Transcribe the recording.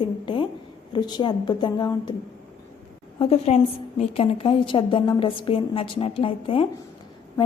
తింటే రుచి అద్భుతంగా ఉంటుంది. ఓకే ఫ్రెండ్స్, మీకు కనుక ఈ చద్దన్నం రెసిపీ నచ్చినట్లయితే.